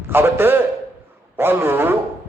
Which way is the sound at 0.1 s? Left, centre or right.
Right.